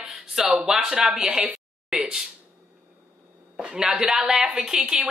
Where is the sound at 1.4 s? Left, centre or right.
Right.